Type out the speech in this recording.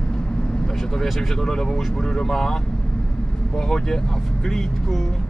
Takže to věřím, že touhle dobou už budu doma v pohodě a v klídku.